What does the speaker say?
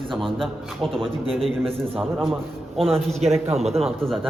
Zaman da otomatik devreye girmesini sağlar ama ona hiç gerek kalmadan altta zaten.